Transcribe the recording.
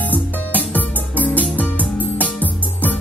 (no speech)